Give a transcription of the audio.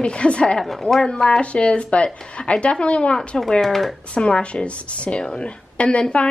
Because I haven't worn lashes, but I definitely want to wear some lashes soon. And then finally,